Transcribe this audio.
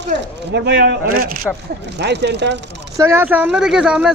उमर भाई, अरे भाई सेंटर। सर यहाँ सामने देखिए, सामने।